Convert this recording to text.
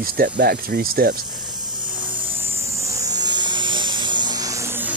You step back 3 steps.